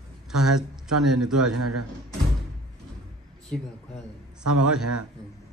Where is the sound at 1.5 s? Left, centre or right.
Right.